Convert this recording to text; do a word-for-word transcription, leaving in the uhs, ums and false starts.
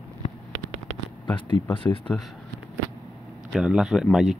Las tipas estas. Que dan las Magic.